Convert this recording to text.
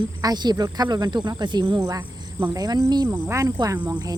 อาชีพรถขับรถบรรทุกเนาะก็สิฮู้ว่าหม่องใดมันมีหม่องลานกว้างหม่องให้